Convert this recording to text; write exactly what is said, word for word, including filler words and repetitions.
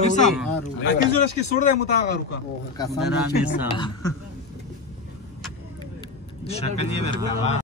میر صاحب اکیزولش کې سوړ دی متا غرو کا۔ شکل یې ورکا۔